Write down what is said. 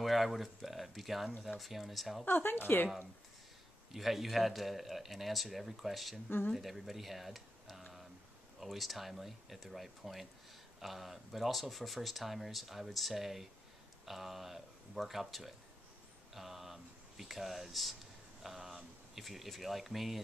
Where I would have begun without Ffiona's help. Oh, thank you. You had an answer to every question that everybody had, always timely at the right point. But also for first timers, I would say work up to it, because if you're like me